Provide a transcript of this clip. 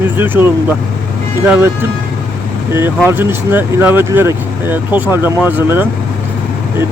%3 oranında ilave ettim. Harcın içine ilave edilerek toz halde malzemeden.